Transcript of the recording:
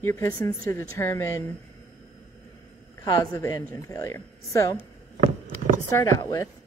Your pistons to determine cause of engine failure. So, to start out with,